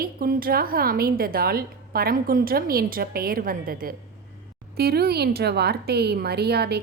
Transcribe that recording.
குன்றாக அமைந்ததால் பரங்குன்றம் என்ற பெயர் வந்தது. திரு என்ற வார்த்தையை மரியாதை.